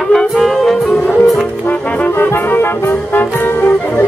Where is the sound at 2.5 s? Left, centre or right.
Left.